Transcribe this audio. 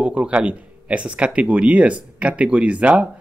Vou colocar ali essas categorias, categorizar.